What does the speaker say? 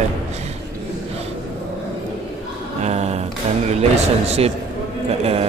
Kan relationship.